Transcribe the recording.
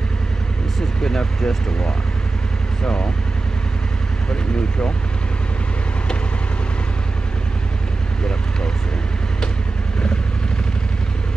This is good enough just to walk. So, put it in neutral. Get up closer.